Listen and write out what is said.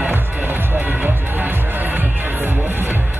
Starting 1 to 30 seconds.